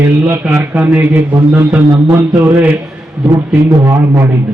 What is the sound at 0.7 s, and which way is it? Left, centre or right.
Speech, right.